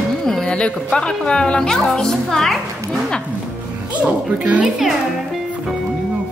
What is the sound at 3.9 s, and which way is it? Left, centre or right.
Speech, right.